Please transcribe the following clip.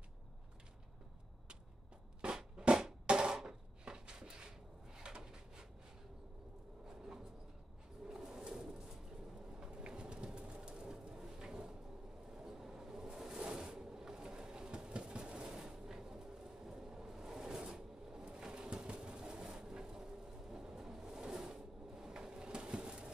(no speech)